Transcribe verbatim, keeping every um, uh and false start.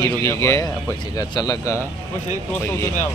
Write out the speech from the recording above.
ꯊꯤꯔꯨꯈꯤꯒꯦ ꯑꯩꯈꯣꯏ ꯁꯤꯒ ꯆꯠꯂꯒ ꯑꯩꯈꯣꯏꯒꯤ।